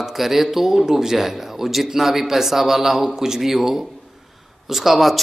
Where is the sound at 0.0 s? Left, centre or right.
Centre.